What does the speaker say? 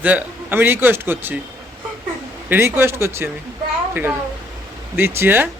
আমি রিকোয়েস্ট করছি, রিকোয়েস্ট করছি আমি। ঠিক আছে, দিচ্ছি। হ্যাঁ।